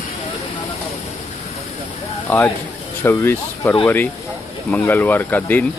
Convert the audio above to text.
आज 26 फरवरी मंगलवार का दिन।